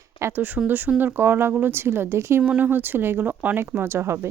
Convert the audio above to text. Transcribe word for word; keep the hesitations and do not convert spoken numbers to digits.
এত সুন্দর সুন্দর করলাগুলো ছিল, দেখেই মনে হচ্ছিল এগুলো অনেক মজা হবে।